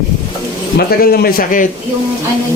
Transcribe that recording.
Matagal na may sakit. Yung ano.